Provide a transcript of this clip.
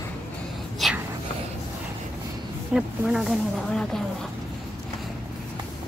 Yeah. Nope, we're not getting that. We're not getting that.